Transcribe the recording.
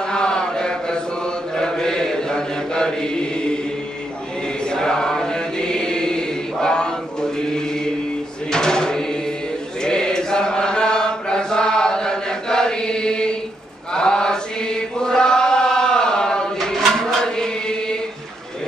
नाटक सूत्र वेदन करी ज्ञान दीपांकुरी श्री शेषमन प्रसादन करी काशीपुराधीश्वरी।